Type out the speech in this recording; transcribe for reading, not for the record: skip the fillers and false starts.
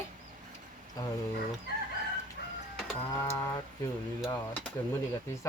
เออ ป้าจื่อลีลอจนมื้อนี้ก็ที่